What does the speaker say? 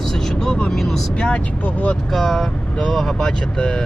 Все чудово, мінус 5 погодка, дорога, бачите,